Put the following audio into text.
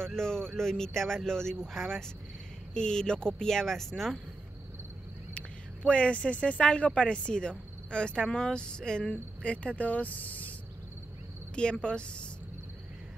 Lo imitabas, lo dibujabas y lo copiabas, ¿no? Pues ese es algo parecido. Estamos en estos dos tiempos.